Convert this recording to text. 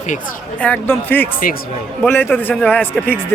Fixed. একদম fix. Fix ভাই। বলেই তো দিচ্ছেন যে ভাই আজকে ফিক্স।